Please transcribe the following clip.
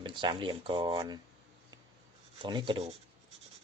เป็นสามเหลี่ยมก่อน ตรงนี้กระดูก